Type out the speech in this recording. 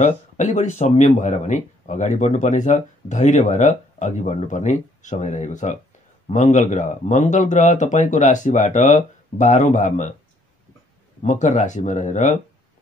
अलि बढी संयम भएर भने अगाडि बढ्नुपर्नेछ, धैर्य भएर अघि बढ्नुपर्ने समय रहेको छ। मङ्गल ग्रह तपाईँको राशिबाट 12औं भावमा मकर राशिमा रहेर।